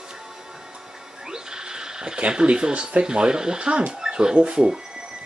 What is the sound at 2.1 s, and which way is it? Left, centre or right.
Speech, right.